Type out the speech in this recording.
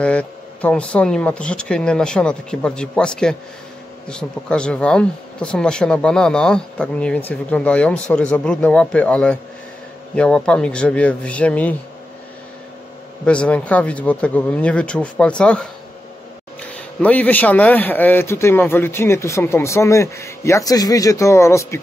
Thompsoni ma troszeczkę inne nasiona, takie bardziej płaskie. Zresztą pokażę Wam. To są nasiona banana, tak mniej więcej wyglądają. Sorry za brudne łapy, ale ja łapami grzebię w ziemi bez rękawic, bo tego bym nie wyczuł w palcach. No i wysiane. Tutaj mam welutiny, tu są Thompsony. Jak coś wyjdzie, to rozpikuję.